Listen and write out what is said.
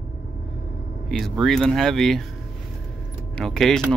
He's breathing heavy. And occasionally.